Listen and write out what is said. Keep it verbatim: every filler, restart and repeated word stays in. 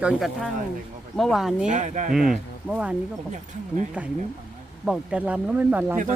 จนกระทั่งเมื่อวานนี้ อืม เมื่อวานนี้ก็บอกลุงไก่ บอกจะลำแล้วไม่มาลำ